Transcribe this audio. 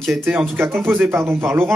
Qui a été en tout cas composé pardon, par Laurent.